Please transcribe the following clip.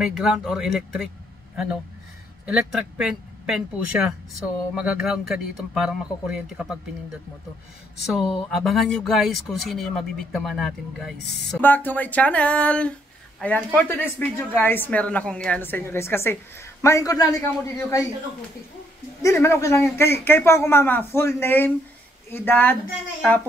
May ground or electric, ano, electric pen po siya. So magaground ka dito, parang makukuryente kapag pinindot mo to. So abangan nyo guys kung sino yung mabibiktima natin guys. So back to my channel. Ayan, for today's video guys, meron akong iano sa inyo guys kasi maingkod lang ni kamo dito kay dili man okay lang yan. Kay po ako mama, full name, edad, tapos.